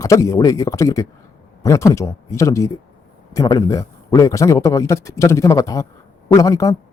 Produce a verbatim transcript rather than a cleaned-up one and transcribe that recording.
갑자기 원래 얘가 갑자기 이렇게 방향을 턴했죠. 이차 전지 테마 깔렸는데 원래 갈상계가 없다가 이차, 이차 전지 테마가 다 올라가니까.